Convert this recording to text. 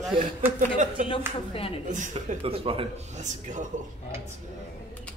No profanity. That's fine. Let's go. Let's go.